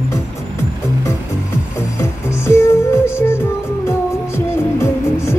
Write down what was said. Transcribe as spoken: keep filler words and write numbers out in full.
羞声朦胧泉源。